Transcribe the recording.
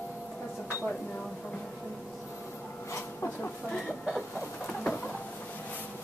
That's a foot now from my face. That's her foot.